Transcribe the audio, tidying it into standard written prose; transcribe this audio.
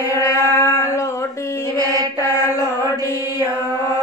लोडी बेटा लोडियो।